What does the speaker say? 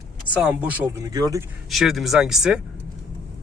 Sağın boş olduğunu gördük. Şeridimiz hangisi?